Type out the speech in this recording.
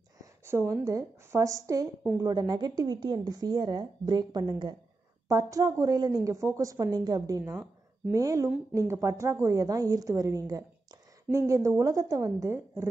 So வந்து ஃபஸ்ட்டே உங்களோட நெகட்டிவிட்டி அண்ட் ஃபியரை பிரேக் பண்ணுங்கள். பற்றாக்குறையில் நீங்கள் ஃபோக்கஸ் பண்ணீங்க அப்படின்னா மேலும் நீங்கள் பற்றாக்குறையை தான் ஈர்த்து வருவீங்க. நீங்கள் இந்த உலகத்தை வந்து